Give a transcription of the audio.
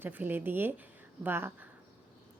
ফেলে দিয়ে বা।